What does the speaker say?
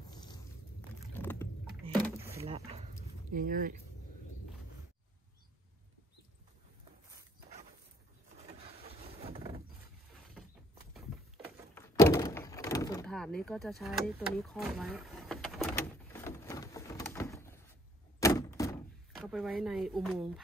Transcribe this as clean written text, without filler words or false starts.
นี่เสร็จละ ง่ายๆ ส่วนถาดนี้ก็จะใช้ตัวนี้ครอบไว้ ก็ไปไว้ในอุโมงค์